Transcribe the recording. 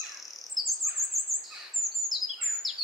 (no speech)